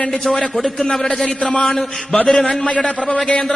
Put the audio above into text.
വേണ്ടി ചോര കൊടുക്കുന്നവരുടെ ചരിത്രമാണ്. ബദർ നന്മയുടെ പ്രഭവ കേന്ദ്രം.